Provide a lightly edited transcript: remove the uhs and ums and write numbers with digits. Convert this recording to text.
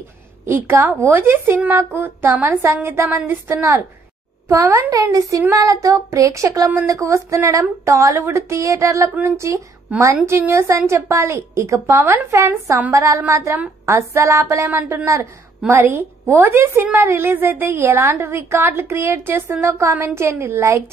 ఇక ఓజీ సినిమాకు తమన్ సంగీతం అందిస్తున్నారు. పవన్ రెండు సినిమాలతో ప్రేక్షకుల ముందుకు వస్తుండడం టాలీవుడ్ థియేటర్ల నుంచి మంచి న్యూస్ అని చెప్పాలి. ఇక పవన్ ఫ్యాన్స్ సంబరాలు మాత్రం అస్సలు ఆపలేమంటున్నారు. మరి OG cinema release అయితే ఎలాంటి రికార్డులు క్రియేట్ చేస్తుందో కామెంట్ చేయండి. లైక్.